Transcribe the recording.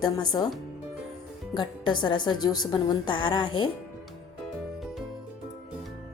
एकदम असं घट्टसर असं ज्यूस बनवून तयार आहे.